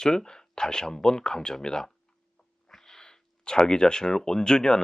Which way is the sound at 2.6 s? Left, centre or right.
Centre.